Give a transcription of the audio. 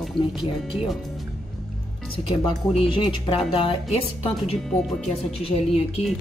Como é que é aqui, ó. Isso aqui é bacuri, gente, pra dar esse tanto de polpa aqui, essa tigelinha aqui.